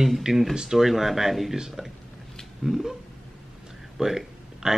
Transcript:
Then the storyline behind it, you just like, hmm? But I